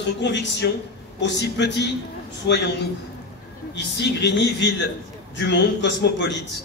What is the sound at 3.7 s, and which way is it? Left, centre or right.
A man's voice, left.